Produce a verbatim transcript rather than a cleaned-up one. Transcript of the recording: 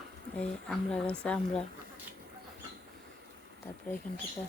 এই আমরা গাছে আমরা, তারপরে এখানটাতে।